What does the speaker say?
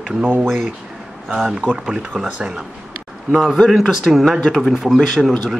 To Norway and got political asylum. Now, a very interesting nugget of information was